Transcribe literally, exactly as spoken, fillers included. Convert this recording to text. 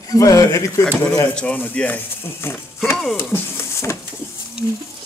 Agụrụ bụcha ọnụ di anyị.